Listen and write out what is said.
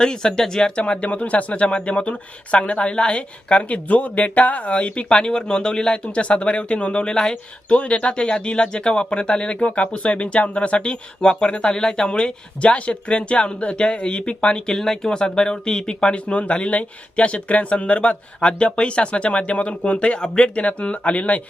तरी सध्या GRच्या माध्यमातून, शासनाच्या माध्यमातून सांगण्यात आलेला आहे. कारण की जो डेटा ई पीक पाणीवर नोंदवलेला आहे, तुमच्या सातबाऱ्यावरती नोंदवलेला आहे, तो डेटा त्या यादीला जे काय वापरण्यात आलेला आहे किंवा कापूस सोयाबीनच्या अनुदानासाठी वापरण्यात आलेला आहे. त्यामुळे ज्या शेतकऱ्यांचे अनुदान त्या ई पीक पाणी केले नाही किंवा सातबाऱ्यावरती ई पीक पाणीची नोंद झालेली नाही, त्या शेतकऱ्यांसंदर्भात अद्यापही शासनाच्या माध्यमातून कोणताही अपडेट देण्यात आलेलं नाही.